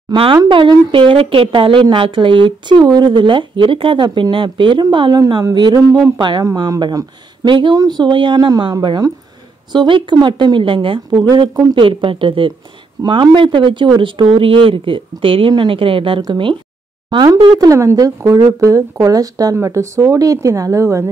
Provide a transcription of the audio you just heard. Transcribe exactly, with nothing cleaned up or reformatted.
மாம்பழம் பேரை கேட்டாலே நாக்கில் எச்சி ஊறுதுல இருக்காதா பின்ன? பெரும்பாலும் நாம் விரும்பும் பழம் மாம்பழம். மிகவும் சுவையான மாம்பழம். சுவைக்கு மட்டும் இல்லைங்க, புகழுக்கும் பேர் பெற்றது. மாம்பழத்தை வச்சு ஒரு ஸ்டோரியே இருக்குது, தெரியும்னு நினைக்கிறேன் எல்லாருக்குமே. மாம்பழத்தில் வந்து கொழுப்பு, கொலஸ்ட்ரால் மற்றும் சோடியத்தின் அளவு வந்து